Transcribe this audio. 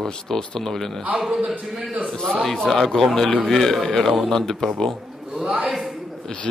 Что установлены. Из-за огромной любви Рамананды Прабху. Жизнь.